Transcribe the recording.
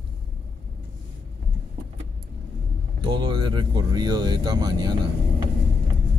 Todo el recorrido de esta mañana.